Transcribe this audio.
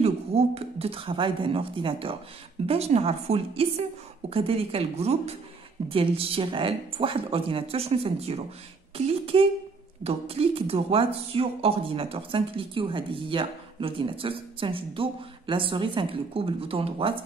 Le groupe de travail d'un ordinateur، باش نعرفوا الاسم وكذلك ال groupe ديال الاشتغال في واحد ال ordinateur، شنو تنديرو؟ Cliquez donc clic droit sur ordinateur، تنكليكيو، هذه هي l'ordinateur، تنشدو la souris، تنكليكو بال bouton droit.